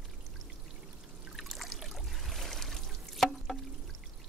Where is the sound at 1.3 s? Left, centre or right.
Centre.